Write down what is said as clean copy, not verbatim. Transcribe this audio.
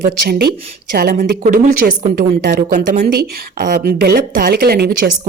ఇవ్వచ్చండి. చాలామంది కుడుములు చేసుకుంటూ ఉంటారు, కొంతమంది బెల్లపు తాలికలు అనేవి చేసుకుంటూ.